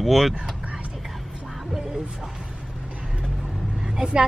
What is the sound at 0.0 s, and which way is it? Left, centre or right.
Speech, centre.